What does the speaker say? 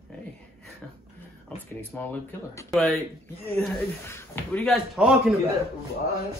Hey, I'm Skinny Small Lip Killer. Wait, what are you guys talking about? What?